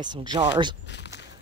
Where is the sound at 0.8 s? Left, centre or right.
Left.